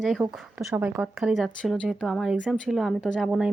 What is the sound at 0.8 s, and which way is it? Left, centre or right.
Speech, right.